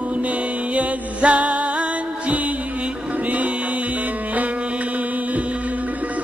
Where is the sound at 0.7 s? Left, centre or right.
Right.